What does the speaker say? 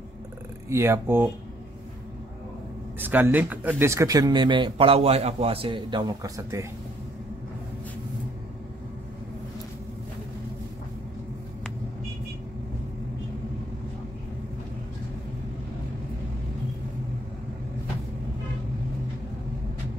ये आपको इसका लिंक डिस्क्रिप्शन में मैं पड़ा हुआ है, आप वहाँ से डाउनलोड कर सकते हैं।